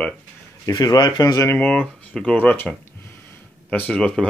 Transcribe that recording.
If it ripens anymore, it will go rotten. This is what will